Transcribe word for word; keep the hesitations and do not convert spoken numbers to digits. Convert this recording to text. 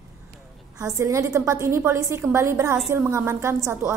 Hasilnya di tempat ini polisi kembali berhasil mengamankan satu orang.